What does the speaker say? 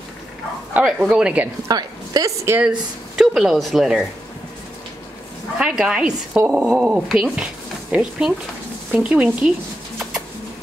All right, we're going again. All right, this is Tupelo's litter. Hi, guys. Oh, Pink. There's Pink. Pinky Winky.